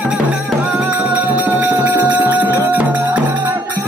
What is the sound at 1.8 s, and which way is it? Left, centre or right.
Music, right.